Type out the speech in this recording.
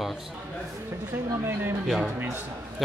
Zal ik die gele maar meenemen? Ja. Tenminste.